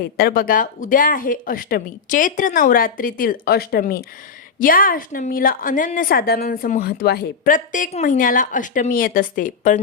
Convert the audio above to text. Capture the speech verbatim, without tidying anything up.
तर बघा, उद्या आहे अष्टमी, चैत्र नवरात्रीतील अष्टमी. या अष्टमीला अनन्यसाधारण असं महत्त्व आहे. प्रत्येक महिन्याला अष्टमी येत असते, पण.